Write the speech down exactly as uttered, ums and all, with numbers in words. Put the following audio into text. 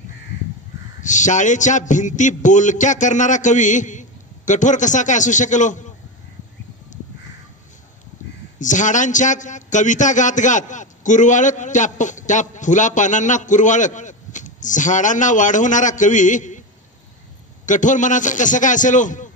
शाळेच्या भिंती बोलक्या करणारा कवी कठोर कसा काय असू शकेल हो? झाडांच्या कविता गात गात कुरवाळत त्या त्या फुला पानांना कुरवाळत झाडांना वाढवणारा कवी कठोर मनाचा कसा काय असेल हो?